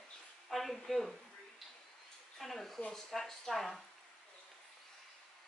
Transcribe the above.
I do too. Kind of a cool style.